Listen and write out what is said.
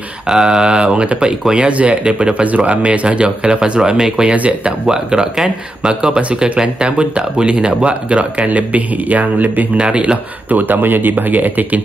orang kata apa, Ikhwan Yazek, daripada Fazrul Amir sahaja. Kalau Fazrul Amir, Ikhwan Yazek tak buat gerakan, maka pasukan Kelantan pun tak boleh nak buat gerakan yang lebih menarik lah, terutamanya di bahagian attacking.